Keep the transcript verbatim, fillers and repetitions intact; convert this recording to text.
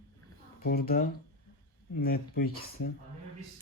Burada net bu ikisi.